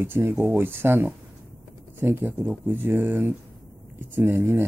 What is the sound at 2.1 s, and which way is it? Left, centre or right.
Speech, right.